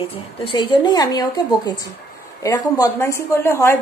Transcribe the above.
তো সেই জন্যই আমি ওকে বকেছি। এরকম বদমাইশি করলে হয়।